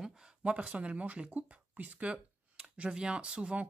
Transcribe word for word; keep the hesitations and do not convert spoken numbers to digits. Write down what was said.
Moi, personnellement, je les coupe puisque je viens souvent